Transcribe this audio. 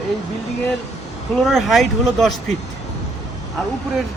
এই বিল্ডিংয়ের ফ্লোরের হাইট হলো 10 ফিট, আর উপরের